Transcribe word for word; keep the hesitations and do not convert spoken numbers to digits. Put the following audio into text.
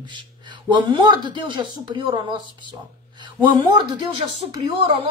O amor de Deus é superior ao nosso, pessoal. O amor de Deus é superior ao nosso.